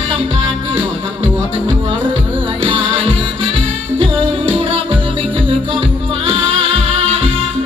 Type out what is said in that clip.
ต้องการที่เราทำตัวเป็นหัวเรือใหญ่ ถึงระบือไม่ชื่อกองฟ้า